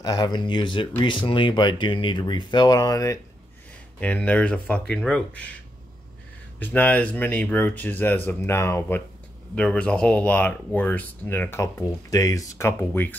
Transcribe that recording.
I haven't used it recently, but I do need to refill it on it. And there's a fucking roach. There's not as many roaches as of now, but there was a whole lot worse than a couple days, couple weeks.